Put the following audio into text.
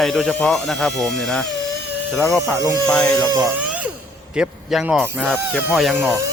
โดยเฉพาะนะครับผมเนี่ยนะ เสร็จแล้วก็ปะลงไปแล้วก็ เก็บยางนอกนะครับ เก็บห้อยยางนอก